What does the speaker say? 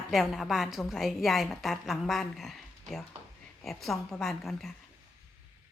แล้วหน้าบ้านสงสัยยายมาตัดหลังบ้านค่ะ เดี๋ยว แอบส่องพ่อบ้านก่อนค่ะ